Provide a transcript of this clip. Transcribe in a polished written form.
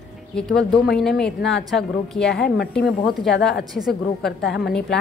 ये केवल 2 महीने में इतना अच्छा ग्रो किया है। मिट्टी में बहुत ज़्यादा अच्छे से ग्रो करता है मनी प्लांट।